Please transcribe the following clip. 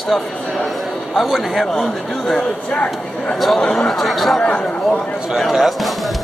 Stuff. I wouldn't have room to do that. That's all the room it takes up. It's fantastic.